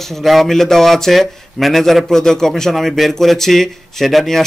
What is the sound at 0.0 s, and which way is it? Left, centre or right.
Speech, centre.